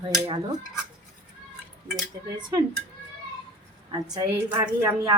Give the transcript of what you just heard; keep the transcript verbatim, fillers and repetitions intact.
হয়ে গেল, দেখতে পেয়েছেন? আচ্ছা, এইভাবেই আমি।